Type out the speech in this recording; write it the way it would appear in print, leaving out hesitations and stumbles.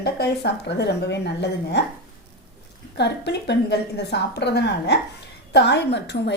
வெண்டைக்காய் சாப்பிட்றது ரொம்பவே நல்லதுங்க. கர்ப்பிணி பெண்கள் இதை சாப்பிட்றதுனால தாய் மற்றும்